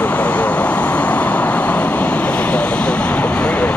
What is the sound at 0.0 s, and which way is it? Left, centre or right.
Vehicle, centre.